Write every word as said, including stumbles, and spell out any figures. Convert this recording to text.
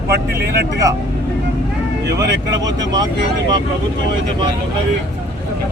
పట్టి లేనట్టుగా ఎవరు ఎక్కడ పోతే మాకేంది, మా ప్రభుత్వం అయితే మాకున్నది.